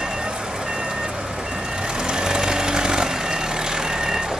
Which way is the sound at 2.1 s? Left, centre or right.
Centre.